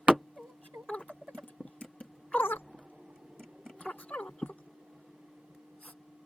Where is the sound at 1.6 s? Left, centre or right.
Left.